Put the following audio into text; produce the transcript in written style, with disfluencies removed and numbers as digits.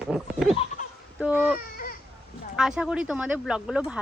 তো আশা করি তোমাদের ব্লগগুলো ভালো।